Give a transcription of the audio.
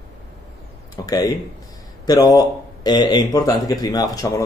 Ok? Però è importante che prima facciamo.